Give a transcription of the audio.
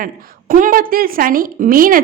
கும்பத்தில் சனி, மீன.